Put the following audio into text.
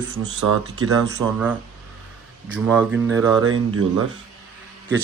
Saat 2'den sonra Cuma günleri arayın diyorlar.